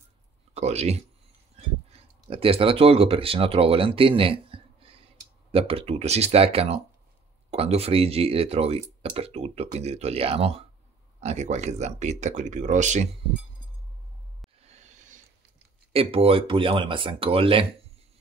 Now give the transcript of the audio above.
Così. La testa la tolgo perché sennò trovo le antenne dappertutto, si staccano quando friggi le trovi dappertutto, quindi le togliamo, anche qualche zampetta, quelli più grossi. E poi puliamo le mazzancolle.